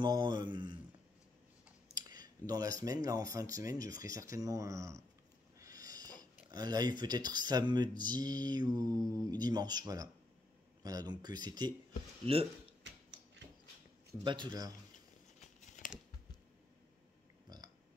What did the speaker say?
Dans la semaine, là en fin de semaine, je ferai certainement un live peut-être samedi ou dimanche, voilà. Voilà, donc c'était le Bateleur. Voilà.